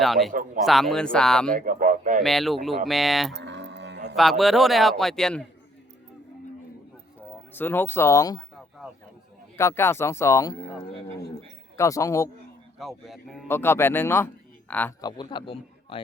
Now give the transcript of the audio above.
น้องนี่33,000แม่ลูกลูกแม่ ฝากเบอร์โทรหนะครับหอยเตียน 062 9922 926 981 โอ้981เนาะอ่ะขอบคุณครับผม